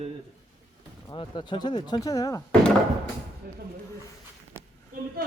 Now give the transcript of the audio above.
알았다. 천천히, 천천히 해라. 좀 이따.